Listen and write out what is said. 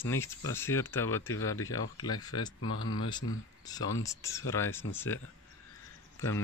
Nichts passiert, aber die werde ich auch gleich festmachen müssen, sonst reißen sie beim